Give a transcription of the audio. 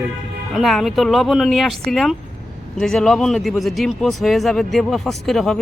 না, আমি তো লবণও নিয়ে আসছিলাম, যে লবণ দিব, যে ডিম পোস্ট হয়ে যাবে, দেবো ফস করে হবে।